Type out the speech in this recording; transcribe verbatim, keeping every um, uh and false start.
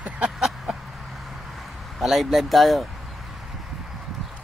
Pa-live live tayo.